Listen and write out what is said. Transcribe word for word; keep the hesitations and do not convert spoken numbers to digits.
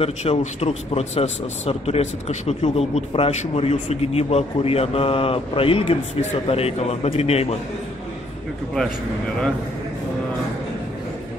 Ar čia užtruks procesas, ar turėsit kažkokių galbūt prašymų ar jūsų gynyba, kurie, na, prailgins visą tą reikalą, nagrinėjimą? Jokių prašymų nėra.